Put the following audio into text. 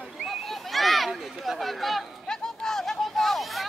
未出得去。